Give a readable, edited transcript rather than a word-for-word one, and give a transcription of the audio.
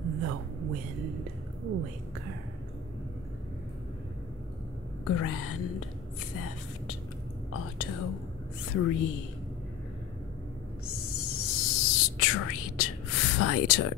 The Wind Waker, Grand Theft Auto 3, Street Fighter.